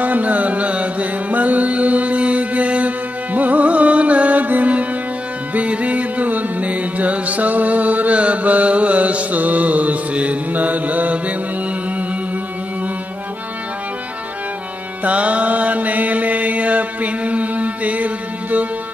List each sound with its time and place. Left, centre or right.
0.0 s music: right
15.0 s mantra: right